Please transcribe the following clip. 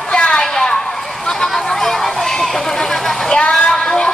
Percaya. Ya.